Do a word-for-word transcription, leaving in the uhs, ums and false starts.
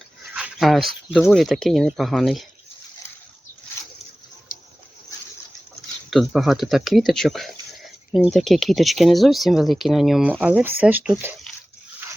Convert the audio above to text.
А ось тут доволі такий непоганий. Тут багато так квіточок. Він такі квіточки не зовсім великі на ньому, але все ж тут.